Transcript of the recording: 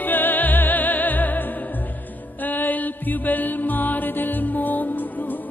È il più bel mare del mondo.